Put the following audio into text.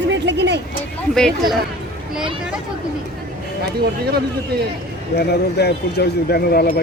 भेटलं की नाही? भेटलं. बॅनरवर त्या पुढच्या वर्षी बॅनर आला पाहिजे.